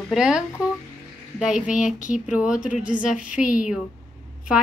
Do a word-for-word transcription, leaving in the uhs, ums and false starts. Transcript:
Branco, daí vem aqui pro outro desafio.